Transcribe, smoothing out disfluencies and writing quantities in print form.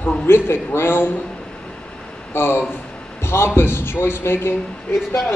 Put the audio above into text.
Horrific realm of pompous choice making. It's bad.